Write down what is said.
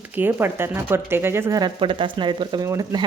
इतके पडतात ना, प्रत्येकाच्याच घरात पडत असणार आहेत बरं का, मी म्हणत नाही.